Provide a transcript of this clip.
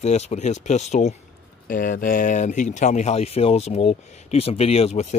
This with his pistol, and then he can tell me how he feels, and we'll do some videos with